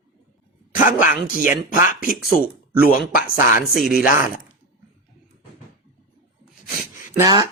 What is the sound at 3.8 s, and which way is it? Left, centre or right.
Speech, left.